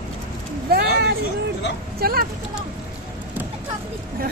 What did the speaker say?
Very good. चला।